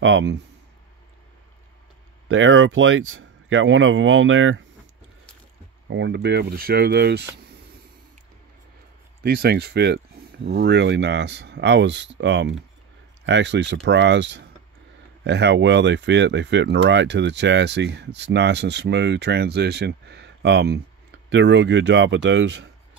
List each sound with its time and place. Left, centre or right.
0.0 s speech: right
2.2 s speech: right
5.9 s speech: right
9.2 s speech: right